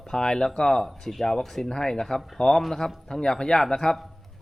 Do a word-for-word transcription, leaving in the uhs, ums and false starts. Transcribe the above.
พายแล้วก็ฉีดยาวัคซีนให้นะครับ พร้อมนะครับ ทั้งยาพยาธินะครับ